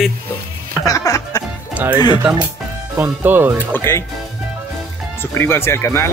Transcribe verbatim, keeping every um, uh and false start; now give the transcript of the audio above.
Ahorita estamos con todo, dijo. Ok. Suscríbanse al canal.